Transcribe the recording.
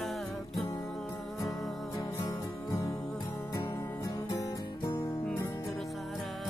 Тұр, мөлдір қара.